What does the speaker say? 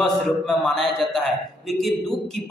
रूप में मनाया जाता है। लेकिन दुख की।